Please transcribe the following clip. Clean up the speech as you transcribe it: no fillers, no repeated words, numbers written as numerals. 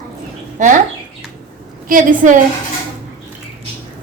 হ্যাঁ, কে দিছে?